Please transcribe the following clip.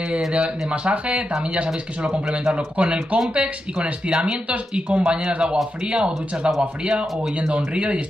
de masaje. También ya sabéis que suelo complementarlo con el Compex y con estiramientos y con bañeras de agua fría o duchas de agua fría o yendo a un río y